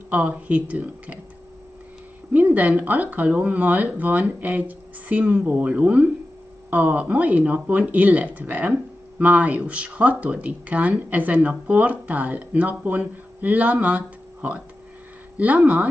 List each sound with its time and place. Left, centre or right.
0.1 s speech: right
2.3 s speech: right